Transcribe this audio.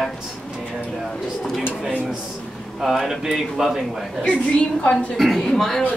And just to do things in a big, loving way. Your dream concert date? Mine.